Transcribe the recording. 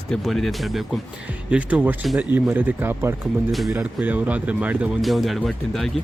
ಬಂದಿದೆ ಅಂತ ಹೇಳಬೇಕು. ಎಷ್ಟೋ ವರ್ಷದಿಂದ ಈ ಮರ್ಯಾದೆ ಕಾಪಾಡ್ಕೊಂಡ್ ಬಂದಿರೋ ವಿರಾಟ್ ಕೊಹ್ಲಿ ಅವರು, ಆದರೆ ಮಾಡಿದ ಒಂದೇ ಒಂದು ಎಡವಟ್ಟಿಂದಾಗಿ.